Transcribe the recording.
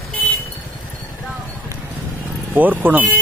போர்க்குணம்.